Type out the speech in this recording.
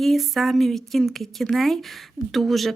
І самі відтінки тіней дуже.